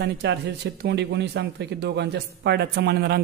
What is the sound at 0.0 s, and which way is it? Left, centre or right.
Speech, right.